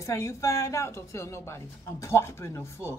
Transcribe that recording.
Say you find out, don't tell nobody. I'm popping the fuck.